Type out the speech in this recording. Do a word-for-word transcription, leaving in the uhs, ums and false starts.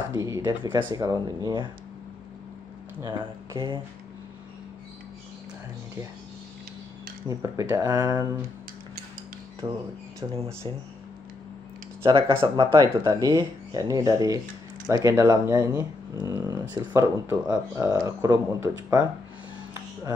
Diidentifikasi kalau untuk ini ya. Nah, oke. Nah, ini dia. Ini perbedaan tuh tuning mesin. Secara kasat mata itu tadi, ya, ini dari bagian dalamnya ini hmm, silver untuk uh, uh, chrome untuk Jepang.